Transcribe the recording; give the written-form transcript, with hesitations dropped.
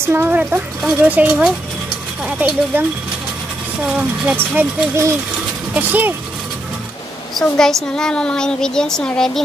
Mao ra to, itong grocery haul. Wala to idugang. So, let's head to the cashier. So guys, na mo mga ingredients na ready.